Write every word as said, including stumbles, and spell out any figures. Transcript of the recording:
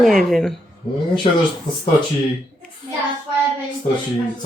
Nie wiem. No, mi się też to straci, straci.